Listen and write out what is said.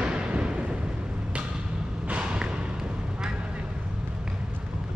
9-13.